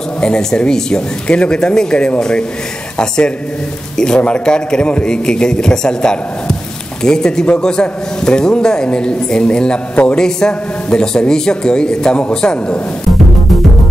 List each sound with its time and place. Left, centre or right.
0.2 s a man's voice: centre
3.9 s a man's voice: centre